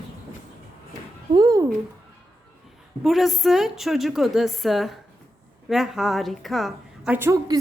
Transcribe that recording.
Burası çocuk odası ve harika. Ay, çok güzel.